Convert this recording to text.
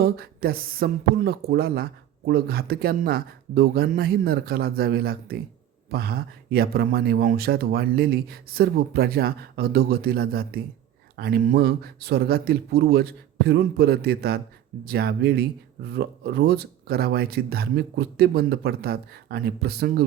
मग त्या संपूर्ण कुळाला, कुळघातक्यांना दोघांनाही नरकाला जावे लागते. पहा, याप्रमाणे वंशात वाढलेली सर्व प्रजा अधोगतीला जाते आणि मग स्वर्गातील पूर्वज फिरून परत येतात. ज्यावेळी रोज करावयाची धार्मिक कृत्ये बंद पडतात आणि प्रसंग.